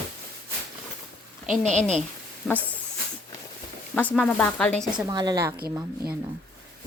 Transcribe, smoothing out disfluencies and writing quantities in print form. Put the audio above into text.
Ini, ini. Mas mamabakal na siya sa mga lalaki, ma'am. Yan, oh.